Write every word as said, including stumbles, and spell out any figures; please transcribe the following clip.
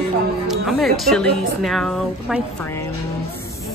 I'm at Chili's now with my friends.